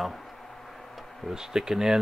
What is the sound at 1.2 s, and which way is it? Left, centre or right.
Speech, centre.